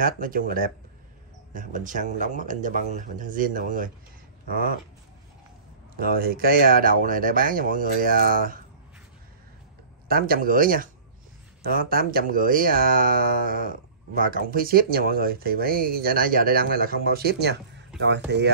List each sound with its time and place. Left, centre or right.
0.0 s speech: right
5.9 s speech: right
10.0 s speech: right